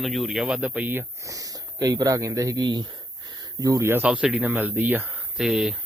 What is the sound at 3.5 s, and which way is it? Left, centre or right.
Speech, right.